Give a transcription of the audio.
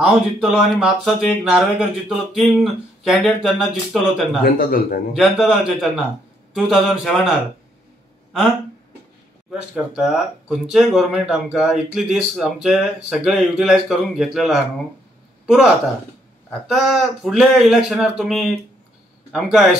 हांव जिखतलो आनी म्हापसाचो एक नार्वेकर जिखतलो, 3 कॅन्डिडेट तेन्ना जिखतलो तेन्ना जनता दल न्हू, जनता दलाचे तेन्ना 2007 आं रिक्वेस्ट करता, खंयचेय गव्हर्मेंट आमकां इतले दीस आमचे सगळे युटिलायज करून घेतलेलो आहा न्हू, पुरो आतां. आतां फुडले इलेक्शनार तुमी आमकां.